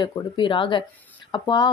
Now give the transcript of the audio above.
கொடுப்பீராக. அப்பா.